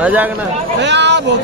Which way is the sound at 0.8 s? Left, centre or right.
Right.